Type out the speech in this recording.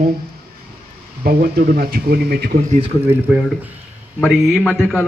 భగవంతుడు నచ్చుకొని మెచ్చుకొని తీసుకొని వెళ్ళిపోయాడు. మరి ఈ మధ్యకాలం.